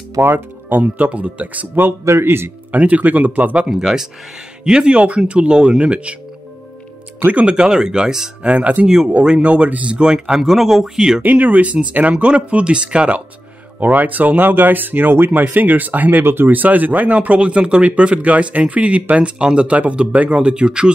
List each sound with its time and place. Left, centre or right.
0.2 s speech: right
0.7 s speech: right
1.8 s speech: right
2.7 s speech: right
3.7 s speech: centre
4.6 s speech: right
7.4 s speech: right
8.4 s speech: right
8.8 s speech: centre
9.4 s speech: right
9.8 s speech: right
11.2 s speech: right
13.7 s speech: right